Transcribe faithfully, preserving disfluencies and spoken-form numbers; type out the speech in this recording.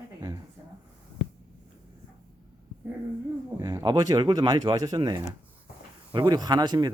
예. 예, 아버지 얼굴도 많이 좋아지셨네요. 얼굴이 환하십니다.